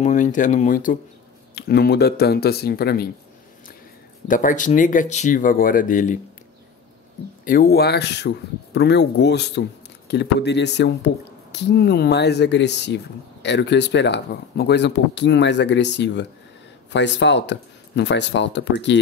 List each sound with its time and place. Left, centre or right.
0.0 s speech: left
4.3 s speech: left
7.4 s speech: left